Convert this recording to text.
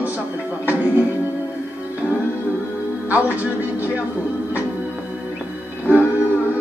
Something from me. I want you to be careful.